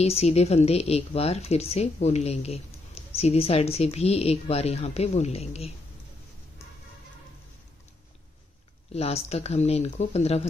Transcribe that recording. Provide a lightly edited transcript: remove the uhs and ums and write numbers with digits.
सीधे फंदे एक बार फिर से बुन लेंगे, सीधी साइड से भी एक बार यहाँ पे बुन लेंगे। लास्ट तक हमने इनको 15।